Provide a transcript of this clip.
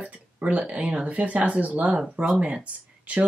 You know, the fifth house is love, romance, children.